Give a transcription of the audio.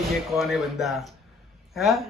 ये कौन है बंदा है?